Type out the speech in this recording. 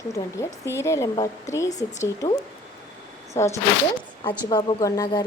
228, serial number 362. Search details: Achibabu Gonna గారి.